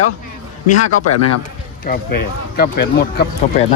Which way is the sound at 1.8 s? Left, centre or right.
Left.